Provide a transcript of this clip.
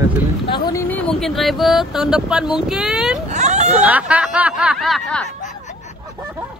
Tahun ini mungkin driver, tahun depan mungkin.